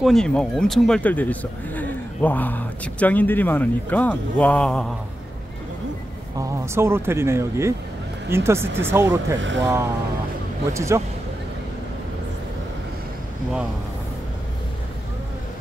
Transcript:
상권이 뭐 엄청 발달되어 있어. 와, 직장인들이 많으니까 와. 아, 서울호텔이네 여기. 인터시티 서울호텔. 와, 멋지죠? 와.